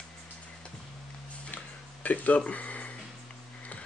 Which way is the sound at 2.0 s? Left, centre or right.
Left.